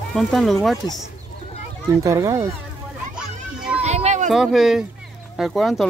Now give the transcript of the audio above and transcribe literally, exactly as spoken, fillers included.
¿Dónde están los guaches encargados? Sofi, ¿a cuánto?